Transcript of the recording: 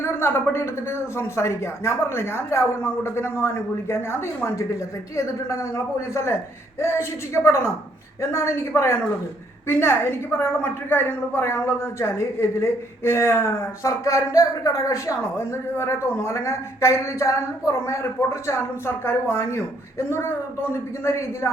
ഒരു നടപടി എടുത്തിട്ട് സംസാരിക്കുക. ഞാൻ പറഞ്ഞില്ല, ഞാൻ രാഹുൽ മാങ്കൂട്ടത്തിനൊന്നും അനുകൂലിക്കാൻ ഞാൻ തീരുമാനിച്ചിട്ടില്ല. തെറ്റ് ചെയ്തിട്ടുണ്ടെങ്കിൽ നിങ്ങളെ പോലീസല്ലേ ശിക്ഷിക്കപ്പെടണം എന്നാണ് എനിക്ക് പറയാനുള്ളത്. പിന്നെ എനിക്ക് പറയാനുള്ള മറ്റൊരു കാര്യങ്ങൾ പറയാനുള്ളതെന്ന് വെച്ചാൽ ഇതിൽ സർക്കാരിന്റെ ഒരു ഘടകകക്ഷിയാണോ എന്ന് വരെ തോന്നും. അല്ലെങ്കിൽ കൈരളി ചാനലിന് പുറമെ റിപ്പോർട്ടർ ചാനലും സർക്കാർ വാങ്ങിയോ എന്നൊരു തോന്നിപ്പിക്കുന്ന രീതിയിലാണ്.